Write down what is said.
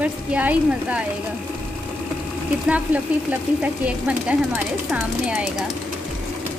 बस क्या ही मज़ा आएगा, कितना फ्लफ़ी फ्लफ़ी सा केक बनकर हमारे सामने आएगा।